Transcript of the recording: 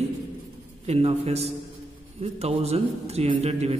N of S. இது 1300 divide.